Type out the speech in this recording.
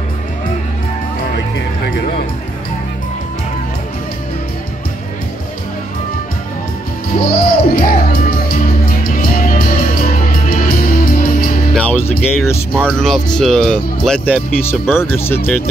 Oh, I can't pick it up. Now, is the gator smart enough to let that piece of burger sit there?